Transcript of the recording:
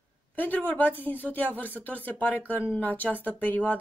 Pentru bărbații din sotia Vărsător se pare că în această perioadă